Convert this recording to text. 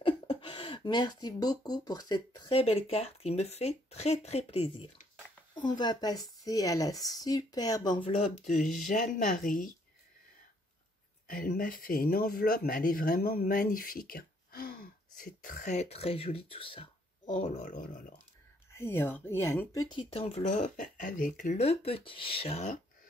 Merci beaucoup pour cette très belle carte qui me fait très très plaisir. On va passer à la superbe enveloppe de Jeanne-Marie. Elle m'a fait une enveloppe, mais elle est vraiment magnifique. Oh, c'est très très joli tout ça. Oh là là là là. Alors, il y a une petite enveloppe avec le petit chat.